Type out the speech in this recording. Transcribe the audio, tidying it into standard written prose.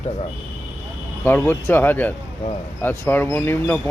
টাকা। সর্বোচ্চ 1000। হ্যাঁ। আর সর্বনিম্ন।